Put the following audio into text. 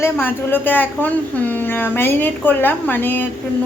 মাছগুলোকে এখন ম্যারিনেট করলাম, মানে একটু।